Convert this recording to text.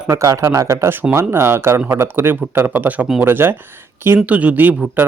আপনার কাটা না কাটা সমান, কারণ হঠাৎ করে ভুট্টার পাতা সব মরে যায়। কিন্তু যদি ভুট্টার